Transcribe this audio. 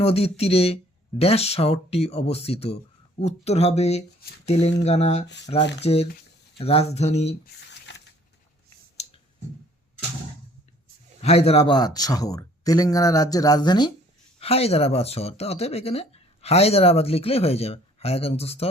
নদীর তীরে ড্যাশ শহরটি অবস্থিত। উত্তর হবে তেলেঙ্গানা রাজ্যের রাজধানী হায়দ্রাবাদ শহর। তেলেঙ্গানা রাজ্যের রাজধানী হায়দ্রাবাদ শহর। তো অতএব এখানে হায়দ্রাবাদ লিখলেই হয়ে যাবে। হায়াকার।